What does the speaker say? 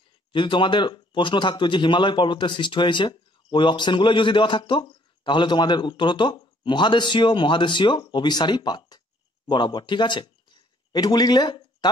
যদি তোমাদের প্রশ্ন থাকতো যে হিমালয় পর্বতের সৃষ্টি হয়েছে, ওই অপশানগুলোই যদি দেওয়া থাকতো তাহলে তোমাদের উত্তর হতো মহাদেশীয় মহাদেশীয় অভিসারী পাত বরাবর, ঠিক আছে? এটুকু লিখলে।